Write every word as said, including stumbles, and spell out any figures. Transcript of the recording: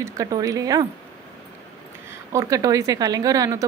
कटोरी ले आ और कटोरी से खा लेंगे। और अनु तो।